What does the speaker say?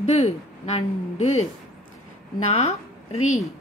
To நண்டு. நா ரி.